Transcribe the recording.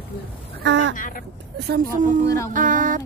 A Samsung A.